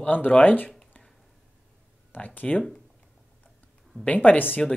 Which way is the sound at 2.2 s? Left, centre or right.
Left.